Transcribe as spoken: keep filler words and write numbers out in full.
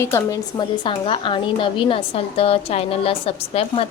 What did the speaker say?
कमेंट्समध्ये सांगा आणि नवीन असाल तर चॅनलला सबस्क्राईब मात्र.